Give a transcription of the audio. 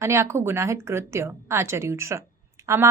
અને આખું ગુનાહિત કૃત્ય આચર્યું છે. આમાં.